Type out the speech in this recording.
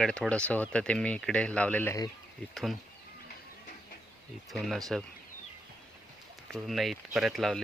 इकडे थोडंसं होतं ते मी इकडे लावलेलं आहे. इथून इथून असं पूर्ण इथपर्यंत लावले.